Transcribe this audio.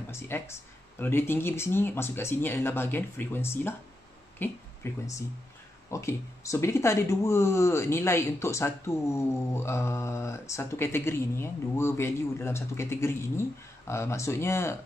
Pasti X. Kalau dia tinggi di sini, maksud kat sini adalah bahagian frekuensi lah. Okay, frekuensi. Okay, so bila kita ada dua nilai untuk satu kategori ni, eh, dua value dalam satu kategori ini, maksudnya.